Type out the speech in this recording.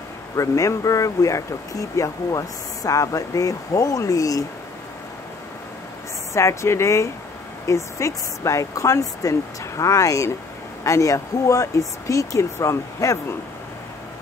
Remember, we are to keep Yahuwah's Sabbath day holy. Saturday is fixed by Constantine, and Yahuwah is speaking from heaven.